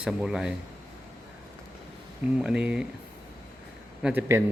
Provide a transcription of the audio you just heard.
ซามูไร อันนี้ น่าจะเป็น